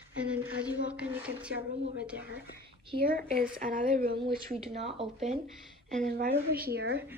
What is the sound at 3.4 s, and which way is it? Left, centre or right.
Speech, right.